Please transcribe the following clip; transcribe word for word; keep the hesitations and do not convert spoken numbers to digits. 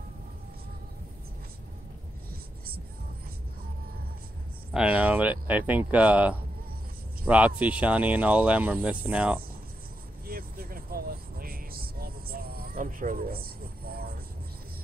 I don't know, but I think uh, Roxy, Shawnee, and all of them are missing out. Yeah, but they're gonna call us lame, blah, blah, blah. I'm sure they are. With bars.